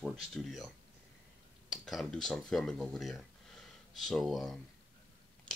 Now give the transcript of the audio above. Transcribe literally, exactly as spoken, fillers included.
Work Studio. Kind of do some filming over there. So um,